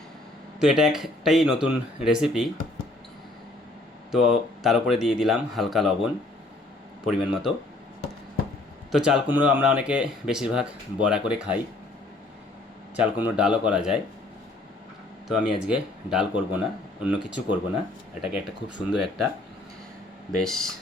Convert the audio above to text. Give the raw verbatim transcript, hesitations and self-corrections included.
তো এটা একটাই নতুন রেসিপি। তো তার উপরে দিয়ে দিলাম হালকা লবণ পরিমাণ মতো। তো চাল কুমড়ো আমরা অনেকে বেশিরভাগ বড়া করে খাই, চাল কুমড়ো ডালও করা যায়। তো আমি আজকে ডাল করব না, অন্য কিছু করব না, এটাকে একটা খুব সুন্দর একটা বেশ।